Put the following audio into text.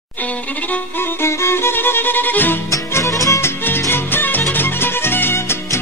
(no speech)